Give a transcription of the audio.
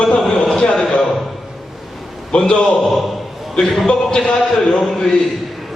그렇다면 우리가 어떻게 해야 될까요? 먼저 이렇게 불법 복제 사이트를 여러분들이